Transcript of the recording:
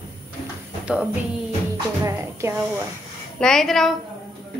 तो अभी जो है क्या हुआ? नहीं, इधर आओ।